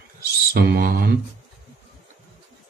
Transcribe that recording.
समान।